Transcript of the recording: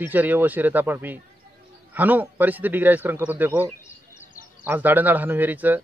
Teacher ये वशी रेता पण भी हनु परिस्थिति डिगराइज करन कतो देखो, आज दाड़े दाड़ हनु वेरी छ।